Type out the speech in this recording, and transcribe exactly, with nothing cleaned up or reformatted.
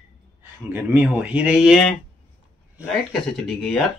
गर्मी हो ही रही है, लाइट कैसे चली गई यार?